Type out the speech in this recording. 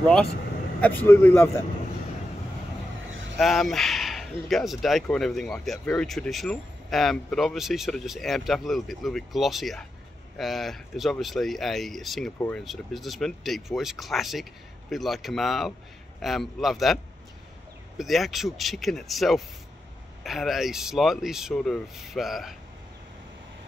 Rice, absolutely love that. In regards to decor and everything like that, very traditional, but obviously sort of just amped up a little bit glossier. There's obviously a Singaporean sort of businessman, deep voice, classic, a bit like Kamal. Love that. But the actual chicken itself had a slightly sort of